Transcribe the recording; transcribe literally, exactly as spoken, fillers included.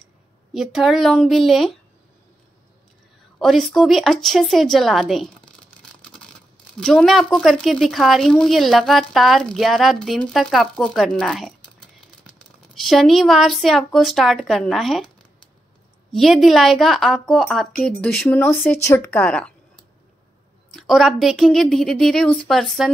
ये थर्ड लौंग भी लें और इसको भी अच्छे से जला दें। जो मैं आपको करके दिखा रही हूँ ये लगातार ग्यारह दिन तक आपको करना है। शनिवार से आपको स्टार्ट करना है। ये दिलाएगा आपको आपके दुश्मनों से छुटकारा और आप देखेंगे धीरे धीरे उस पर्सन।